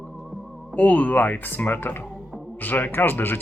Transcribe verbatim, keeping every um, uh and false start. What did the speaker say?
All Lives Matter, że każde życie.